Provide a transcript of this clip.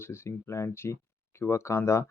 Processing प्लांटची किंवा कांदा.